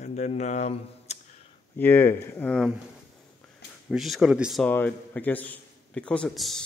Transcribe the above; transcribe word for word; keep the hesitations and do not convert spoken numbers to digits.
And then, um, yeah, um, we just got to decide, I guess, because it's